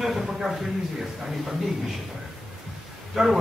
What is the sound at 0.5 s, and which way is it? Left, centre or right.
Speech, centre.